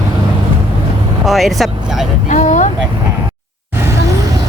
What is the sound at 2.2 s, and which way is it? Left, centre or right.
Speech, left.